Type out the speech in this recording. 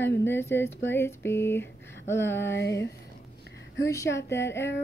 And this is the place to be alive. Who shot that arrow?